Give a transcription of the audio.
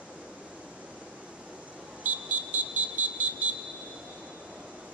(no speech)